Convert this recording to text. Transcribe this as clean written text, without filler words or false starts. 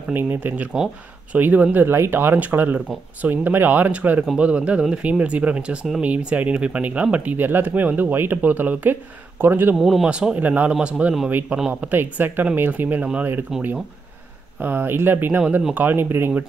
பண்ணிங்கன்னே தெரிஞ்சிருக்கும். ஸோ இது வந்து லைட் ஆரஞ்சு கலரில் இருக்கும். ஸோ இந்த மாதிரி ஆரஞ்சு கலர் இருக்கும்போது வந்து அது வந்து ஃபீமேல் ஜீப்ரா ஃபின்ச்சஸ்ன்னு நம்ம ஈஸியாக ஐடென்டிஃபை பண்ணிக்கலாம். பட் இது எல்லாத்துக்குமே வந்து ஒயிட்டை பொறுத்தளவுக்கு குறைஞ்சது 3 மாதம் இல்லை 4 மாதம் போது நம்ம வெயிட் பண்ணணும். அப்போ தான் எக்ஸாக்டான மேல் ஃபீமேல் நம்மளால் எடுக்க முடியும். இல்லை அப்படின்னா வந்து நம்ம காலனி ப்ரீடிங் விட்டு.